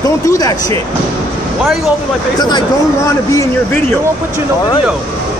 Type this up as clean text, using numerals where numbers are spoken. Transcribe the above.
Don't do that shit. Why are you all in my face? Because I don't want to be in your video. We won't put you in the video.